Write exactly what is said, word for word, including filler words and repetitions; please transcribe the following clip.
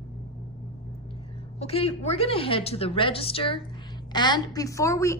Okay, we're gonna head to the register, and before we